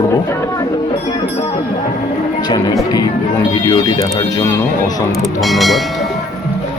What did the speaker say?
চ্যানেলটি এবং ভিডিওটি দেখার জন্য অসংখ্য ধন্যবাদ।